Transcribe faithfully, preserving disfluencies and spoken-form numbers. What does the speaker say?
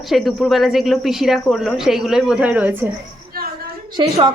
সেই দুপুরবেলা যেগুলো পিসিরা করলো সেইগুলোই বোধহয় রয়েছে। সেই।